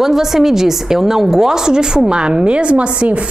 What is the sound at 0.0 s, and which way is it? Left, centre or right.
A woman's voice, centre.